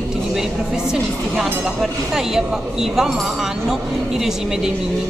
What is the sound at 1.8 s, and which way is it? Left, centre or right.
Speech, centre.